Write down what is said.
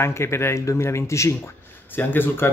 Anche per il 2025. Sì, anche sul